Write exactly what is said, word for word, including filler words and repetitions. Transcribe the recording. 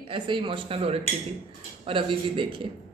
ऐसे ही इमोशनल हो रखी थी और अभी भी देखिए।